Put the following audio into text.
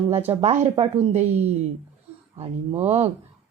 जंगलाच्या बाहेर पाठवून देईल आणि मग.